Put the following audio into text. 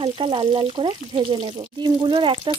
হালকা লাল লাল করে ভেজে নেব। ডিমগুলোর একটা